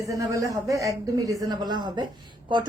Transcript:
Reasonable হবে, একদমই reasonable হবে। কটন।